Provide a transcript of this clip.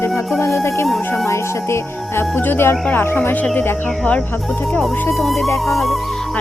ভাগ্য ভালো থাকে, মনসা মায়ের সাথে পুজো দেওয়ার পর আশা মায়ের সাথে দেখা হওয়ার ভাগ্য থাকে, অবশ্যই তোমাদের দেখা হবে। আর